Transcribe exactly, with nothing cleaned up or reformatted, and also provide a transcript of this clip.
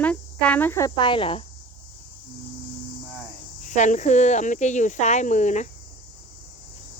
ไม่การไม่เคยไปเหรอ ไม่ สันคือมันจะอยู่ซ้ายมือนะ